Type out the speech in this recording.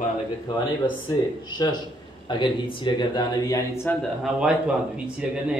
لەگەر کەوانەی بە سێ شەش، ئەگەر هیچی لەگەردانەوی یعنی چەندە؟ ها، y تواندو هیچی لەگەر نەیە.